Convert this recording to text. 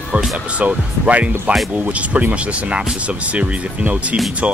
First episode, Writing the Bible, which is pretty much the synopsis of a series. If you know TV Talk.